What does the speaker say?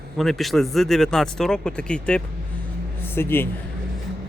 Вони пішли з 19 року, такий тип сидінь.